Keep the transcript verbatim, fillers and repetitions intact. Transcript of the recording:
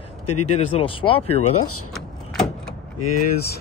That he did his little swap here with us is